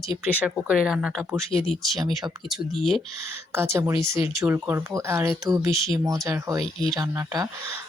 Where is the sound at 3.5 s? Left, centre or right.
Centre.